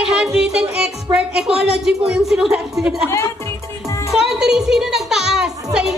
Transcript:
Handwritten expert, ecology po yung sinulat nila. 4-3, sino nagtaas sa inyo?